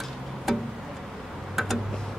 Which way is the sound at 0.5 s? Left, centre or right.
Centre.